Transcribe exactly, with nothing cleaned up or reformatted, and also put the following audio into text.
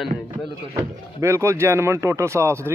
نہیں، بالکل۔ بالکل جینوئن، ٹوٹل صاف ستھری۔